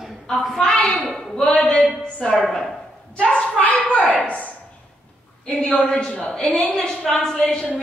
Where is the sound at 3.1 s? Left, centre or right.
Left.